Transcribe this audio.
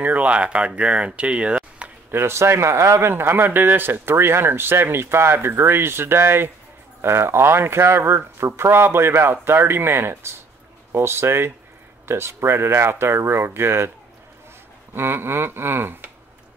Your life, I guarantee you that. Did I say my oven? I'm going to do this at 375 degrees today, uncovered for probably about 30 minutes. We'll see. Just spread it out there real good.